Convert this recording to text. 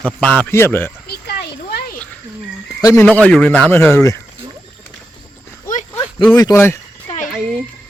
ปลาเพียบเลย มีไก่ด้วย เฮ้ยมีนกอะไรอยู่ในน้ำเลยเธอดูดิ อุ้ยอุ้ย ดูดิตัวอะไร ไก่ ไก่